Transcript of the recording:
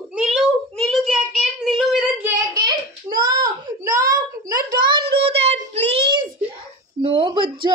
Neelu, Neelu jacket, Neelu मेरा jacket. No no no, don't do that please. No बच्चा।